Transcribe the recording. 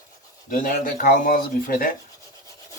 Döner de kalmaz büfede.